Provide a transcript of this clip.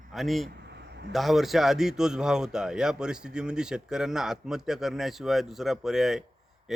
आणि 10 वर्षाआधी तोच भाव होता. या परिस्थितीमध्ये शेतकऱ्यांना आत्महत्या करण्याशिवाय दुसरा पर्याय.